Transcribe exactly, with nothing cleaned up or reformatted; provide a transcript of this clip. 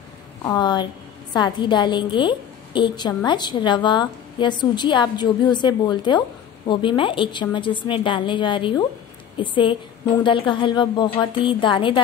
और साथ ही डालेंगे एक चम्मच रवा या सूजी, आप जो भी उसे बोलते हो, वो भी मैं एक चम्मच इसमें डालने जा रही हूँ। इससे मूंग दाल का हलवा बहुत ही दानेदार।